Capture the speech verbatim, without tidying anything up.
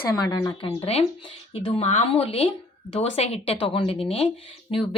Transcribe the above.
ಮಾಡೋಣ ಕಣ್ರಿ. ಇದು ಮಾಮೂಲಿ ದೋಸೆ ಹಿಟ್ಟೆ ತೊಗೊಂಡಿದ್ದೀನಿ. ನೀವು.